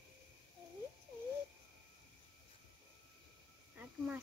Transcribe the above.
Aici, aici. Acum.